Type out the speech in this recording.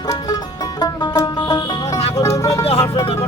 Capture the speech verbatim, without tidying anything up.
নাগর।